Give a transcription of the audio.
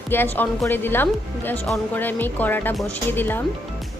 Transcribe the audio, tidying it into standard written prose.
Gas on করে দিলাম। Gas on করে আমি কড়াটা বসিয়ে দিলাম।